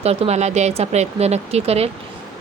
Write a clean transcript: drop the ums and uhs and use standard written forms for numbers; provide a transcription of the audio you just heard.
तर तुम्हाला द्यायचा प्रयत्न नक्की करेल.